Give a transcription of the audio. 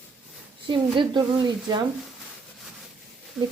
Şimdi durulayacağım.